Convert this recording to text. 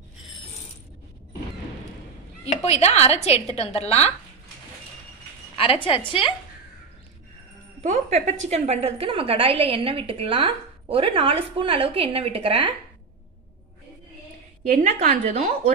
இப்போ இதை அரைச்சி எடுத்துட்டு வந்துடலாம். அரைச்சாச்சு. இப்போ பெப்பர் சிக்கன் பண்ணுறதுக்கு நம்ம கடாயில் எண்ணெய் விட்டுக்கலாம். ஒரு 4 ஸ்பூன் அளவுக்கு எண்ணெய் விட்டுக்கிறேன். எண்ணெய் காஞ்சதும் ஒரு